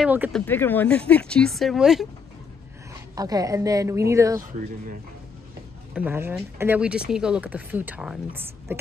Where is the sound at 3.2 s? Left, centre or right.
Centre.